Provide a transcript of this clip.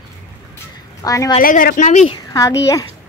आने वाला है घर अपना भी, आ गई है।